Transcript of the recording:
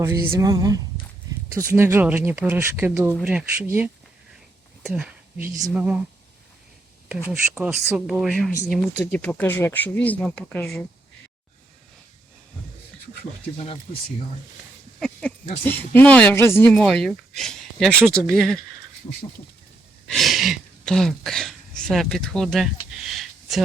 Візьмемо. Тут в них жарені пирожки добрі, якщо є, то візьмемо пирожка з собою. Зніму тоді покажу, якщо візьмемо, покажу. Що ти мене вкусила? Я все. Ну, я вже знімаю. Я що тобі? Так, все підходить.